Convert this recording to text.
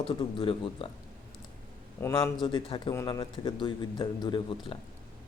কতটুকু দূরে পুঁতবা? উনান যদি থাকে উনানের থেকে 2 বিদ্যা দূরে পুতলা।